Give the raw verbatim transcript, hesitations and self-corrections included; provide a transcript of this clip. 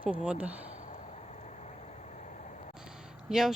Погода. Я